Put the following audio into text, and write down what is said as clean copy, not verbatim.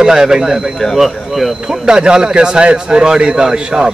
لہہ ویندن۔ واہ، کیا بات۔ ٹھڈا جھل کے سیت کراڑی دا شاہ۔